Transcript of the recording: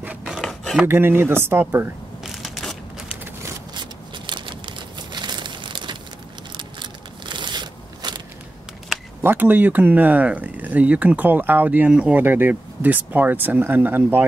You're gonna need a stopper. Luckily, you can call Audi and order these parts and buy.